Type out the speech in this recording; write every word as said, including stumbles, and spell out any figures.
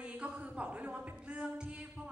นี้ก็คือบอกได้เลยว่าเป็นเรื่องที่พวก